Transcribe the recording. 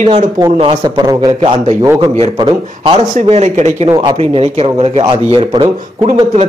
வெளிநாடு போகணும்னு ஆசைப்படுறவங்களுக்கு அந்த யோகம் ஏற்படும். அரசு வேலை கிடைக்கணும் அப்படின்னு நினைக்கிறவங்களுக்கு அது ஏற்படும். குடும்பத்துல